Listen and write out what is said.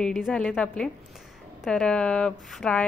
Ready झालेत आपले. तर फ्राय.